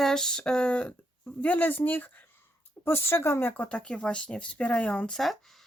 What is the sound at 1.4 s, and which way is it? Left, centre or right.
Speech, left.